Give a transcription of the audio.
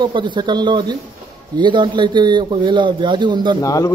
10 సెకండ్లో అది ఏ దాంట్లో అయితే ఒకవేళ వ్యాధి ఉందనుకో.